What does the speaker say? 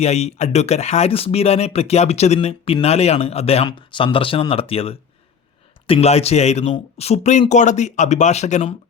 Advocate Haris ബീരാനെ പ്രഖ്യാപിച്ചതിന് പിന്നാലെയാണ് അദ്ദേഹം സന്ദർശനം നടത്തിയത്. തിങ്കളാഴ്ചയായിരുന്നു സുപ്രീം കോടതി അഭിഭാഷകനും.